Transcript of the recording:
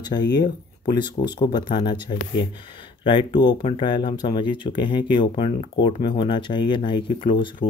चाहिए, पुलिस को उसको बताना चाहिए। Right to open trial हम समझ ही चुके हैं कि ओपन कोर्ट में होना चाहिए, ना ही कि क्लोज रूम।